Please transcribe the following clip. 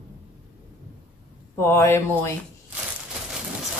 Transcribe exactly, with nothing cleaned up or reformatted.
Baie mooi. Ons